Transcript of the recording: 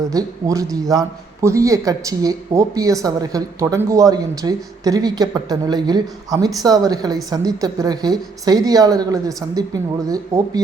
உறுதிதான். புதிய கட்சியை ஓபிஎஸ் அவர்கள் தொடங்குவார் என்று தெரிவிக்கப்பட்ட நிலையில் அமித்ஷா அவர்களை சந்தித்த பிறகு செய்தியாளர்களது சந்திப்பின் பொழுது ஓபிஎஸ்.